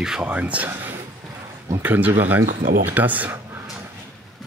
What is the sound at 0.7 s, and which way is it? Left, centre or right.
Speech, right.